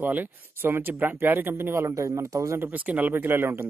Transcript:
So మంచి ప్యారీ company వాళ్ళు ఉంటుంది. మన 1000 రూపీస్కి 40 కిలోలే ఉంటుంది.